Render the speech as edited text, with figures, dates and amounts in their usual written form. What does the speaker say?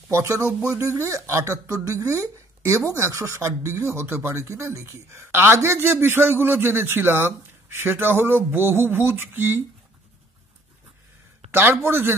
95 degree, 78 degree এবং 160 degree হতে পারে কিনা লিখি। আগে যে বিষয়গুলো জেনেছিলাম সেটা হলো বহুভুজ কি, তারপরে।